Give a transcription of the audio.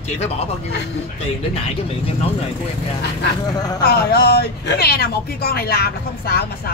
Chị phải bỏ bao nhiêu tiền để nại cái miệng em nói nghề của em ra? Trời ơi, nghe nè, một khi con này làm là không sợ mà sợ.